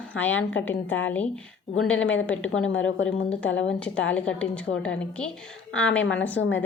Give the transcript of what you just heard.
Ion కట్టిన తాళి గుండెల మీద పెట్టుకొని మరొకరి ముందు తల వంచి తాళి కట్టించుకోవటానికి ఆమె మనసు.